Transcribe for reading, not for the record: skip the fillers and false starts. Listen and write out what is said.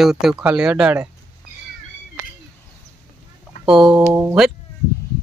એવું તેવું ખાલી અડાડે. ઓ.